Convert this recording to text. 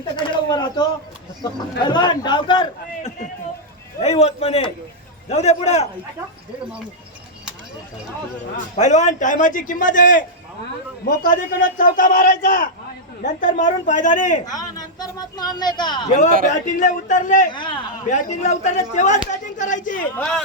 इथं कशाला उभा राहतो? पहलवान डावकर नाही होत म्हणे, जाऊ दे पुढे. पैलवान, टायमाची किंमत आहे. मोका देखील चौका मारायचा, नंतर मारून फायदा नाही. नंतर मत मारणे का? जेव्हा बॅटिंगला उतरले तेव्हाच बॅटिंग करायची.